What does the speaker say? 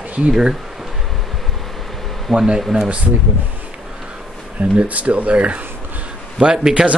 Heater one night when I was sleeping, and it's still there. But because